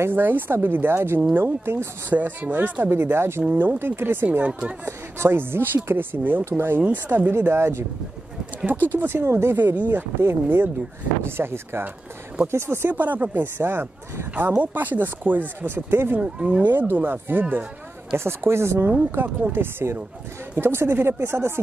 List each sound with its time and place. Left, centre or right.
0.1 s speech: right
2.0 s speech: right
3.4 s speech: right
4.8 s speech: right
6.4 s speech: right
6.8 s speech: right
8.8 s speech: right
12.9 s speech: right
16.2 s speech: centre
16.6 s speech: right
18.1 s speech: right